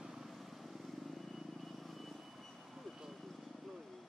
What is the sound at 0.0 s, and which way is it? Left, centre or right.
Vehicle, centre.